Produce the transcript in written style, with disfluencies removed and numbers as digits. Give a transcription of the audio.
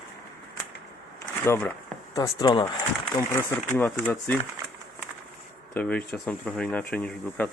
Dobra, ta strona, kompresor klimatyzacji. Te wyjścia są trochę inaczej niż w Ducato.